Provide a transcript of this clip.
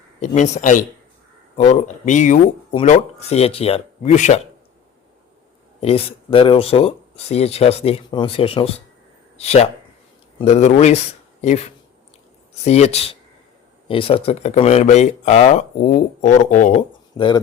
It means I, or B U umlaut C H E R, Bücher. It is there also CH has the pronunciation of Sha. Then the rule is, if CH is accompanied by A, U or O, there.